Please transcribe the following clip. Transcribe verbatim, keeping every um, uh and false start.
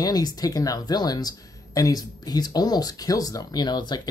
And he's taking down villains, and he's he's almost kills them. You know, it's like.